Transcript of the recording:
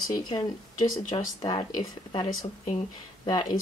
So you can just adjust that if that is something that is